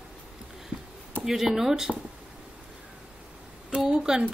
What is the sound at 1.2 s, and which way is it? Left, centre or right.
Speech, centre.